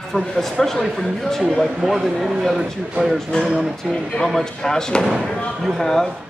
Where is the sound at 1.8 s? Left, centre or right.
Centre.